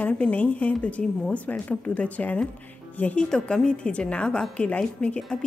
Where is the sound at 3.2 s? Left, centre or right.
Centre.